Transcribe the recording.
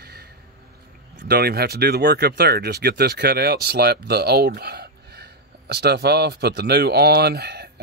Don't even have to do the work up there. Just get this cut out, slap the old stuff off, put the new on,